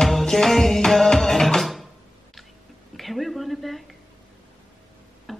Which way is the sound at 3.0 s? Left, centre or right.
Centre.